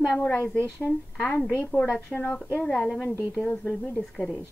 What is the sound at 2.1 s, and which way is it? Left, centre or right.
Speech, centre.